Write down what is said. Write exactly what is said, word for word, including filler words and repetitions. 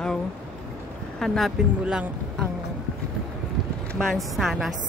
Hanapin mo lang ang mansanas.